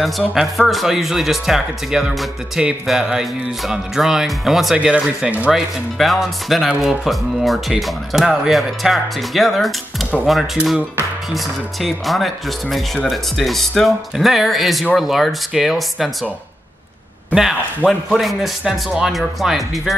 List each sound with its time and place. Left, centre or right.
0.3 s speech: centre
4.7 s speech: centre
5.5 s speech: centre
17.3 s speech: centre